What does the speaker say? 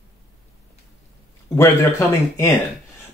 Where they're coming in.